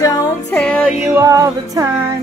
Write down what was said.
Don't tell you all the time.